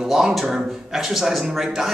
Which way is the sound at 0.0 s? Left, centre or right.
Centre.